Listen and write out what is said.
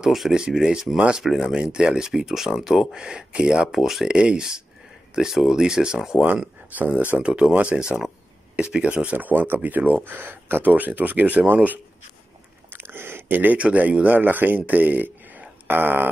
Recibiréis más plenamente al Espíritu Santo que ya poseéis. Esto lo dice San Juan, Santo Tomás en Explicación San Juan capítulo 14. Entonces, queridos hermanos, el hecho de ayudar a la gente a